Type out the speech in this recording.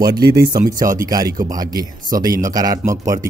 बदलिँदै समीक्षा अधिकारीको भाग्य सधैँ नकारात्मक।